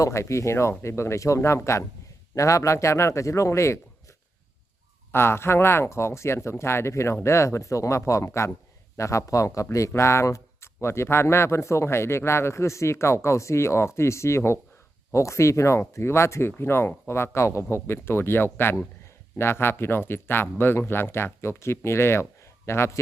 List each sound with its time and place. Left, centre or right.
0.0 s speech: left
5.1 s speech: left